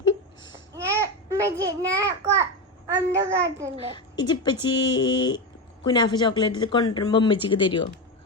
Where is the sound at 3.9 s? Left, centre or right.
Centre.